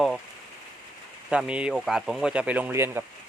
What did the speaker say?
ถ้ามีโอกาสผมก็จะไปโรงเรียนกับ